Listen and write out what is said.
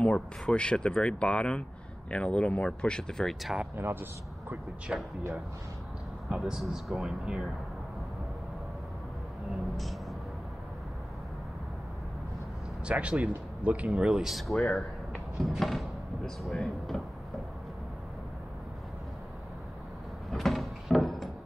More push at the very bottom and a little more push at the very top. And I'll just quickly check the how this is going here. And it's actually looking really square this way.